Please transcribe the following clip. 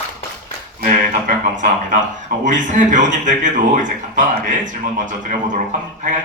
네, 답변 감사합니다. 우리 세 배우님들께도 이제 간단하게 질문 먼저 드려보도록.